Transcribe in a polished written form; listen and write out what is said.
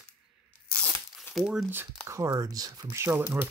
Ford's Cards from Charlotte, North